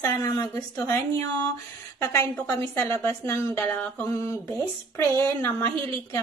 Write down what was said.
Sana magustuhan nyo. Kakain po kami sa labas ng dalawa kong best friend na mahilig.